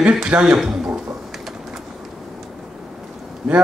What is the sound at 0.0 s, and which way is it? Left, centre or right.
Speech, centre.